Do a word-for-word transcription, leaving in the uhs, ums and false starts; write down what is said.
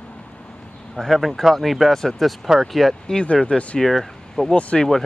I haven't caught any bass at this park yet either this year, but we'll see what